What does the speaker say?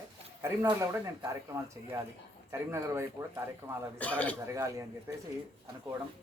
కరీంనగర్లో కూడా నేను కార్యక్రమాలు చేయాలి, కరీంనగర్ వైపు కూడా కార్యక్రమాల విస్తరణ జరగాలి అని చెప్పేసి అనుకోవడం.